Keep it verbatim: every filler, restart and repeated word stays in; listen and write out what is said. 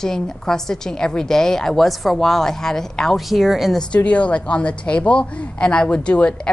Cross-stitching every day. I was for a while. I had it out here in the studio, like on the table, and I would do it.